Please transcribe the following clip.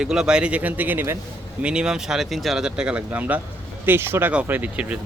এগুলো বাইরে যেখান থেকে নেবেন মিনিমাম 3,500-4,000 টাকা লাগবে। আমরা 2300 টাকা অফারে দিচ্ছি ড্রেস।